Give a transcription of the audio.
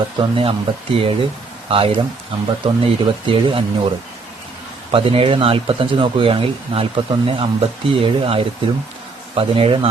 51 57 1000, 51 27 500. 17 45 നോക്കുകയാണെങ്കിൽ 41 57 1000-ലും 17.